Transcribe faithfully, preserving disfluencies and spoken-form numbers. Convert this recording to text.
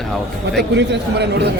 ಮತ್ತೆ ಪುನೀತ್ ರಾಜ್ಕುಮಾರ್ ನೋಡಿದಾಗ.